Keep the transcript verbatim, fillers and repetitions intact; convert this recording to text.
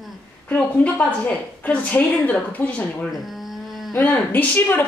그리고 공격까지 해. 그래서 제일 힘들어, 그 포지션이 원래. 음. 왜냐면 리시브를.